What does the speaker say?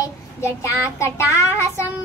जटाकटाः.